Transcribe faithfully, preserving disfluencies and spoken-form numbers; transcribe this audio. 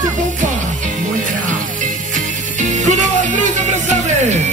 Pompa! Oh yeah! Kudowa Zdrój, zapraszamy!